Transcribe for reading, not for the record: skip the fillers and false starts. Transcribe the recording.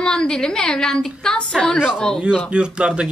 Zaman dilimi evlendikten sonra işte oldu. Yurtlarda.